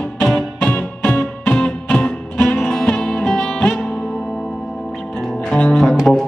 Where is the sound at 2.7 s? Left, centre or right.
Centre.